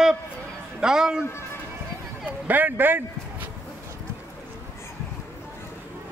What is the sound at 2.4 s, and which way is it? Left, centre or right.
Speech, right.